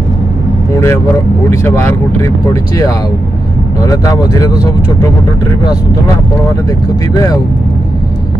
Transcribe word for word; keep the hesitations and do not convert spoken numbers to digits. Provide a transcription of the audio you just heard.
ପୁଣି ଆମର ଓଡ଼ିଶା ବାହାରକୁ ଟ୍ରିପ୍ ପଡ଼ିଛି। ଆଉ ନହେଲେ ତା ମଝିରେ ତ ସବୁ ଛୋଟ ମୋଟ ଟ୍ରିପ୍ ଆସୁଥିଲା, ଆପଣମାନେ ଦେଖୁଥିବେ ଆଉ।